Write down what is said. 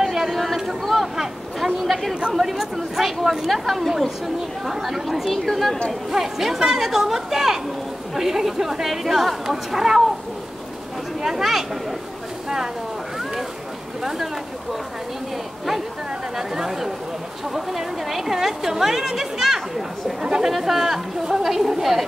でやるような曲を3人だけで頑張りますので、最後は皆さんも一緒に一員となって、メンバーだと思って盛り上げてもらえるとお力を貸してください。まあビッグバンドの曲を3人でやるとなったらなんとなくしょぼくなるんじゃないかなって思われるんですが、なかなか評判がいいので。